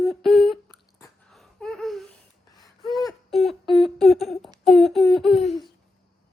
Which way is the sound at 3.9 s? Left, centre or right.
Centre.